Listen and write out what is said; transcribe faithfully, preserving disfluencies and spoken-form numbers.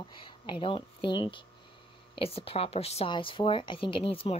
I don't think it's the proper size for it. I think it needs more.